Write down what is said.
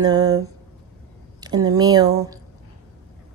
the meal.